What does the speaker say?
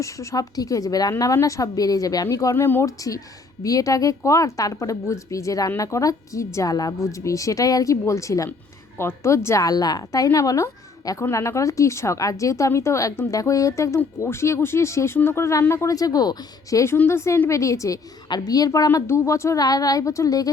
সব ঠিক হয়ে যাবে, রান্নাবান্না সব বেড়ে যাবে। আমি গরমে মরছি, বিয়েটা আগে কর, তারপরে বুঝবি যে রান্না করা কী জ্বালা, বুঝবি। সেটাই আর কি বলছিলাম, কত জ্বালা, তাই না বলো? এখন রান্না করার কী শখ। আর যেহেতু আমি তো একদম দেখো, এ তো একদম কষিয়ে কষিয়ে সে সুন্দর করে রান্না করেছে গো, সে সুন্দর সেন্ট বেরিয়েছে। আর বিয়ের পর আমার 2 বছর 2.5 বছর লেগে।